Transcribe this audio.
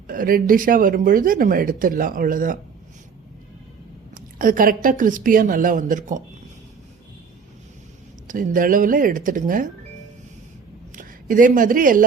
ரெட்டிஷாக வரும்பொழுது நம்ம எடுத்துடலாம், அவ்வளோதான். அது கரெக்டாக கிறிஸ்பியாக நல்லா வந்திருக்கும். ஸோ இந்த அளவில் எடுத்துடுங்க. இதே மாதிரி எல்லா